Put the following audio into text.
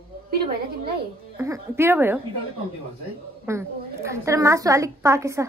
पिरो भएन तिमीलाई? पिरो भयो, तर मासु अलिक पाकेछ।